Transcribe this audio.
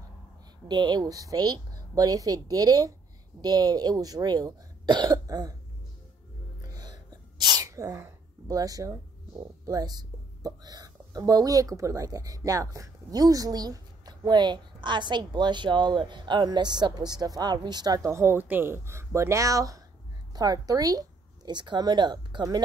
then it was fake. But if it didn't, then it was real. Bless you. Well, bless. But we ain't gonna put it like that. Now, usually when I say bless y'all or mess up with stuff, I'll restart the whole thing. But now, part 3 is coming up. Coming